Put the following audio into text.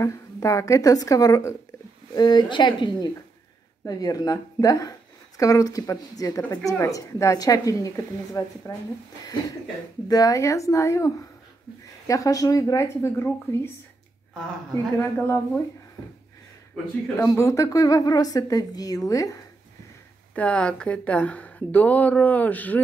Так, это чапельник, наверное, да? Сковородки где-то поддевать. Да, чапельник это называется, правильно? Да, я знаю. Я хожу играть в игру квиз. Ага. Игра головой. Очень хорошо. Там был такой вопрос. Это вилы. Так, это дорожи.